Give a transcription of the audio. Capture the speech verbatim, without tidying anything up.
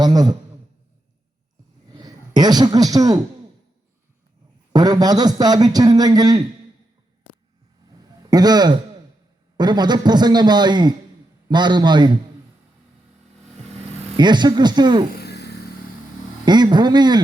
വന്നത്. യേശുക്രിസ്തു ഒരു മതം സ്ഥാപിച്ചിരുന്നെങ്കിൽ ഇത് ഒരു മതപ്രസംഗമായി മാറുമായിരുന്നു. യേശുക്രിസ്തു ഈ ഭൂമിയിൽ.